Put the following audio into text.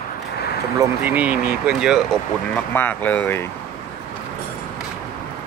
ชมรมที่นี่มีเพื่อนเยอะอบอุ่นมากๆเลย